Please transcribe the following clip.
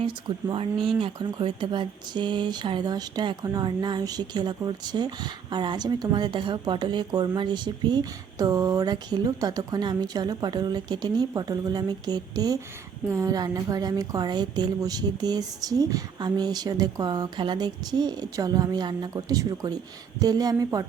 Good morning. এখন ঘড়িতে বাজছে 10:30। এখন অর্ণা আয়ুষী খেলা করছে। আর আজ আমি তোমাদের দেখাবো পটলের কোরমা রেসিপি। তো ওরা খেলুক, ততক্ষণে আমি চলো পটলগুলো কেটে নিই। পটলগুলো আমি কেটে রান্নাঘরে আমি কড়াইয়ে তেল বসিয়ে দিয়ে এসেছি। আমি এসে ওদের খেলা দেখছি। চলো আমি রান্না করতে শুরু করি। তেলে আমি পটল।